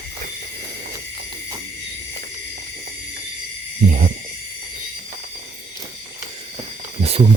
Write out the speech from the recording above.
นี่ครับ มาซูม